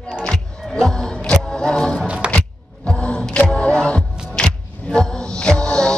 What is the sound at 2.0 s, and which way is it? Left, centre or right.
Music, centre.